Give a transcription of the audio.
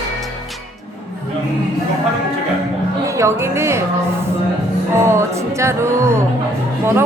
그냥 구경하는 목적이 아닌 것 같아. 여기는 진짜로 뭐라고.